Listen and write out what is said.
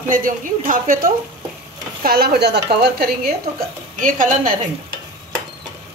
मैं दूंगी ढापे तो काला हो जाता, कवर करेंगे तो ये कलर नहीं रहेगा।